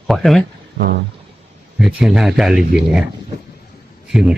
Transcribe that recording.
好什么？嗯。在天坛待了几年，精。